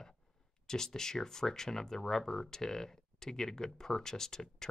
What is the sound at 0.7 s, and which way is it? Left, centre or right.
Speech, centre.